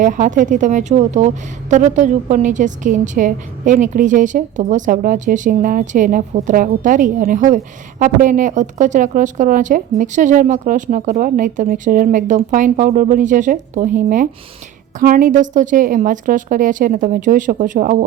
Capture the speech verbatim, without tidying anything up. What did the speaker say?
હાથેથી તમે જુઓ તો તરત જ ઉપરની જે સ્કીન છે એ નીકળી જાય છે. તો બસ આપણા જે શિંગદાણા છે એના ફોતરા ઉતારી અને હવે આપણે એને અધકચરા ક્રશ કરવાના છે. મિક્સર જારમાં ક્રશ ન કરવા, નહીં તો મિક્સર જારમાં એકદમ ફાઇન પાવડર બની જશે. તો અહીં મેં ખાંડણી દસ્તો છે એમાં જ ક્રશ કર્યા છે અને તમે જોઈ શકો છો આવું.